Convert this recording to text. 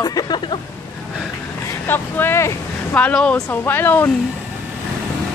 Cà phê. Ba lô xấu vãi lồn.